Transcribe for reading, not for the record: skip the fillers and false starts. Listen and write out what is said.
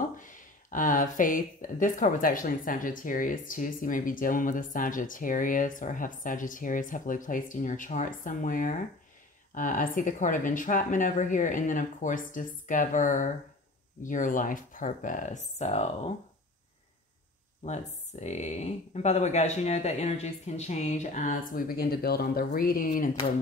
Faith, this card was actually in Sagittarius too, so you may be dealing with a Sagittarius or have Sagittarius heavily placed in your chart somewhere. I see the card of entrapment over here, and then of course, discover your life purpose. So let's see. And by the way, guys, you know that energies can change as we begin to build on the reading and throw